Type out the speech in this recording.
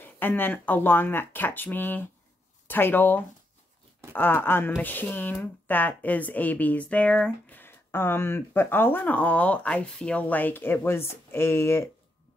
And then along that Catch Me title on the machine, that is AB's there. But all in all, I feel like it was a